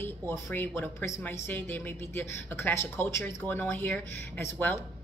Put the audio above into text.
Or afraid what a person might say. There may be a clash of cultures going on here as well.